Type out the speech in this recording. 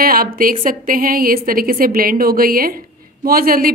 आप देख सकते हैं ये इस तरीके से ब्लेंड हो गई है, बहुत जल्दी।